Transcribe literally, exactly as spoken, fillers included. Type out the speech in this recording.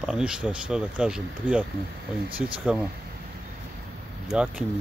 Pa ništa, šta da kažem, prijatno ovim cickama, jakim.